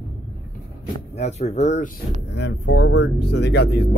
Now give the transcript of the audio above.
That's reverse and then forward. So they got these